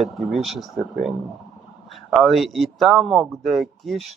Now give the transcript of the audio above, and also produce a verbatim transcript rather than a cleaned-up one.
Više stepeni. Ali i tamo gde je kišno.